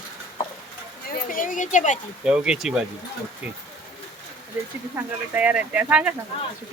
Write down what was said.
शेवग्याची भाजी. शेवग्याची भाजी, ओके. रेसिपी सांगायला तयार आहे त्या, सांगा सांगा.